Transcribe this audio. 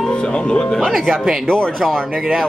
I don't know what that is. My nigga got Pandora charm, nigga. That